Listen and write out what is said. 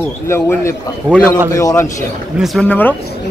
لا هو اللي بقى. هو اللي بقى. طيوره مشى. بالنسبة للنمره؟